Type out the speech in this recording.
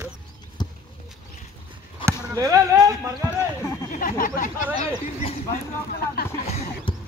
ले रे ले, मर गया रे।